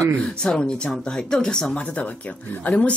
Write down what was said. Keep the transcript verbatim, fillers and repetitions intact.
サロンにちゃんと入ってお客さん待ってたわけよ。あれもし。